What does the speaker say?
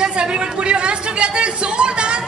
Everyone put your hands together. जोरदार।